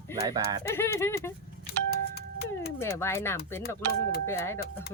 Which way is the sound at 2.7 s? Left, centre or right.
Centre.